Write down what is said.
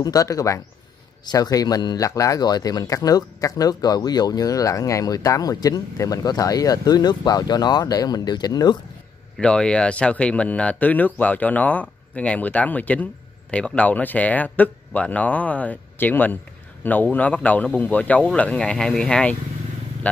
Tết đó các bạn. Sau khi mình lặt lá rồi thì mình cắt nước rồi ví dụ như là ngày 18, 19 thì mình có thể tưới nước vào cho nó để mình điều chỉnh nước. Rồi sau khi mình tưới nước vào cho nó cái ngày 18, 19 thì bắt đầu nó sẽ tức và nó chuyển mình, nụ nó bắt đầu nó bung vỏ chấu là cái ngày 22. Là.